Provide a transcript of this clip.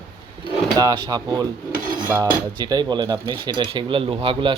দা, supple বা যেটাই বলেন আপনি, সেগুলো লোহাগুলো।